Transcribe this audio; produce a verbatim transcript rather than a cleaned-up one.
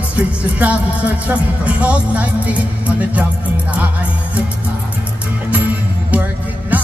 Streets the traffic starts rushing from all night on the job from nine to five. Working.